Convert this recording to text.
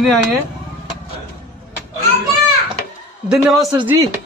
आए हैं। धन्यवाद सर जी।